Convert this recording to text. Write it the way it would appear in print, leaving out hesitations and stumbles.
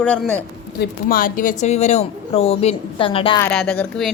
തുടർന്ന് ട്രിപ്പ് മാറ്റിവെച്ച വിവരവും റോബിൻ തങ്ങളുടെ ആരാധകർക്ക് വേണ്ടി.